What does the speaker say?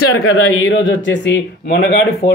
చూశారు కదా, ఈరోజు వచ్చేసి మొనగాడి 4.